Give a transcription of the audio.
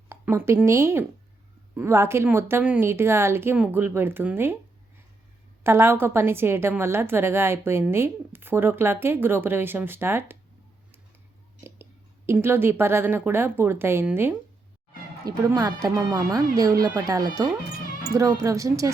మా పిన్ని వాకిలి మొత్తం నీట్గా అలికి ముగ్గులు పెడుతుంది. తలా ఒక పని చేయటం వల్ల త్వరగా అయిపోయింది. 4 o'clockకే గృహప్రవేశం స్టార్ట్. ఇంట్లో దీపారాధన కూడా పూర్తయింది. ఇప్పుడు మా అత్తమ్మ మామ దేవుళ్ళ పటాలతో గృహప్రవేశం చేస్తారు.